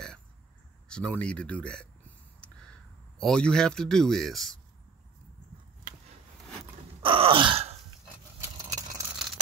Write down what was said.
There's no need to do that. All you have to do is